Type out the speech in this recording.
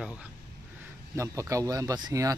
होगा, एकदम पका हुआ है। बस यहाँ।